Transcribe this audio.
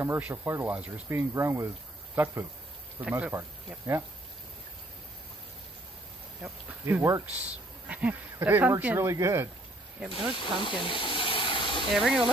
Commercial fertilizer. It's being grown with duck poop for the most part. Yep. Yeah. Yep. It works. It works really good. Yeah, those pumpkins. Yeah, we're gonna